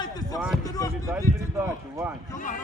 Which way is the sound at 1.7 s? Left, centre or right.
Centre.